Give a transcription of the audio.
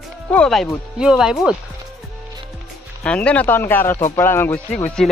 को हो भाइ भूत? यो भाइ भूत हान्दैन तन्काएर थोपडामा घुसी घुसी।